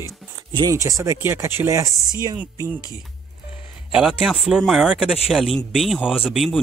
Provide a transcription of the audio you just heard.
Gente, essa daqui é a Cattleya Cyan Pink. Ela tem a flor maior que a da Chialin, bem rosa, bem bonita.